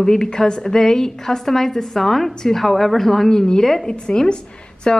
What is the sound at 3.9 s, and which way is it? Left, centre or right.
Speech, left.